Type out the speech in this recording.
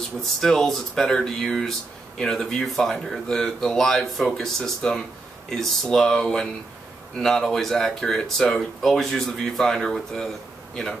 With stills, it's better to use, you know, the viewfinder. The live focus system is slow and not always accurate, so always use the viewfinder with the, you know,